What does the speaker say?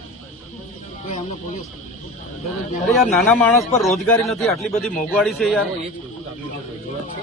તો એમને પોલીસ અરે યાર, નાના માણસ પર રોજગારી નથી, આટલી બધી મોંઘવારી છે યાર.